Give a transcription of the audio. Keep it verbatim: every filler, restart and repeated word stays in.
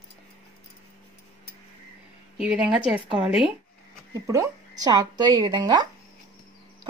ఈ విధంగా చేసుకోవాలి. ఇప్పుడు చాక్తో ఈ విధంగా.